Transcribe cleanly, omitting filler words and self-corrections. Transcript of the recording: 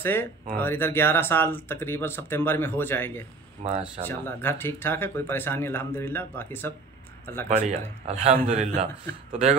से और इधर 11 साल तकरीबन सितंबर में हो जाएंगे। माशाअल्लाह। घर ठीक ठाक है, कोई परेशानी अल्हम्दुलिल्लाह, बाकी सब अल्लाह का बढ़िया अल्हम्दुलिल्लाह। तो देखो।